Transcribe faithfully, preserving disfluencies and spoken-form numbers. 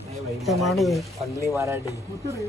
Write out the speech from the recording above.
ते माणूस आहे. ओनली मराठी.